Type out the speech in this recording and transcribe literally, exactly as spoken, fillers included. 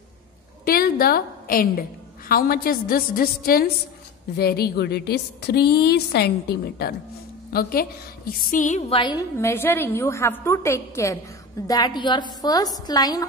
Till the end. How much is this distance? Very good, it is three centimeter. Okay, see, while measuring you have to take care that your first line.